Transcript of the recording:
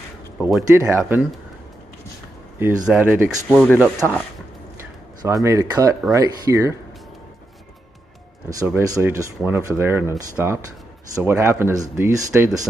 But what did happen is that it exploded up top. So I made a cut right here. And so basically it just went up to there and then stopped. So what happened is these stayed the same.